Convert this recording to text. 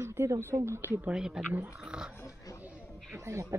Dans son bouquet. Bon là, il n'y a pas de noir. Là, il n'y a pas.